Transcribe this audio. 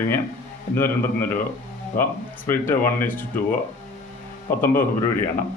881 രൂപ. സ്പ്ലിറ്റ് 1:2. 19 ഫെബ്രുവരിയാണ്.